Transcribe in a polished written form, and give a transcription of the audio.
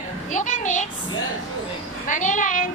You can mix? Yeah, sure. Vanilla and